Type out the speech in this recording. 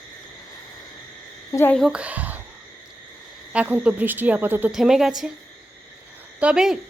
যাই হোক, এখন তো বৃষ্টি আপাতত থেমে গেছে, তবে।